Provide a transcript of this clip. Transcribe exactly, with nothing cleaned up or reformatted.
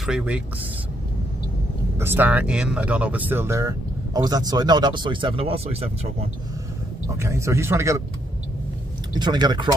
Three weeks. The Star Inn, I don't know if it's still there. Oh, was that Soi? No, that was Soi seven. It was Soi seven stroke one. Okay, so he's trying to get a, he's trying to get across.